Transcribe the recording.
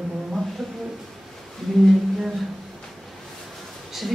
Bulunmakta bu gündelikler.